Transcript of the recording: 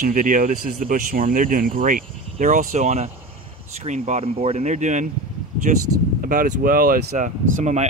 Video. This is the Bushswarm. They're doing great. They're also on a screen bottom board, and they're doing just about as well as some of my